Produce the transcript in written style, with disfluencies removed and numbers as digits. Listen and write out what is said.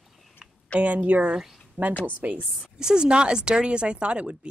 and your mental space. This is not as dirty as I thought it would be.